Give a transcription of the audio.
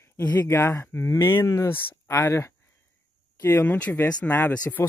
Irrigar menos área que eu não tivesse nada. Se for